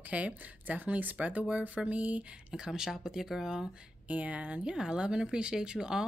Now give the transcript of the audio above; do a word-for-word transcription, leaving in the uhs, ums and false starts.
Okay, definitely spread the word for me and come shop with your girl. And yeah, I love and appreciate you all.